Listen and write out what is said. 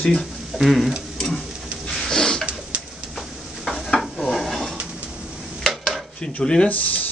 Sí. Oh. Chinchulines.